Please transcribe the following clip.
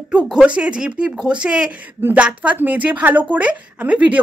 টুক ঘষে, জিভ টিপ ঘষে, দাঁত ফাত মেজে ভালো করে আমি ভিডিও।